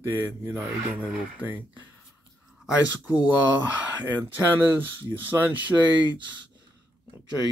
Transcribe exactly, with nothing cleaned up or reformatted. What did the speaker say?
There, you know, you're doing that little thing. Icicle uh, antennas, your sunshades. Okay.